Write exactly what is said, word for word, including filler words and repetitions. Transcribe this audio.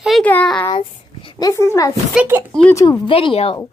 Hey guys, this is my second YouTube video.